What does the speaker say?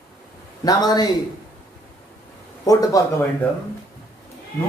நாம் அதனை போட்டு பார்க்க வேண்டும்.